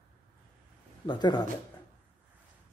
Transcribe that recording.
Laterale.